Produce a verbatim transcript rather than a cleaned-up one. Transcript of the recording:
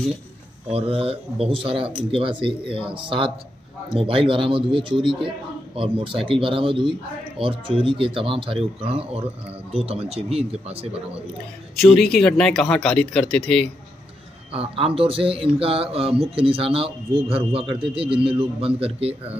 और बहुत सारा इनके पास से सात मोबाइल बरामद हुए चोरी के और मोटरसाइकिल बरामद हुई और चोरी के तमाम सारे उपकरण और दो तमंचे भी इनके पास से बरामद हुए। चोरी की घटनाएं कहाँ कारित करते थे? आमतौर से इनका मुख्य निशाना वो घर हुआ करते थे जिनमें लोग बंद करके।